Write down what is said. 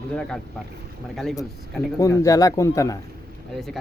বুধরা কাঠপাড়, মানে কালীগঞ্জ। কোন জেলা, কোন থানা? আর এসে।